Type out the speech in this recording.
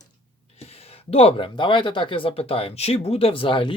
Добре, давайте так і запитаємо, чи буде взагалі